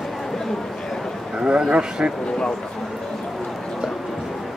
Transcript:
Hyvä Jussi.